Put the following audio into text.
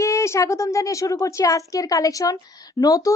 স্বাগতম জানিয়ে শুরু করছি আজকের কালেকশন। নতুন।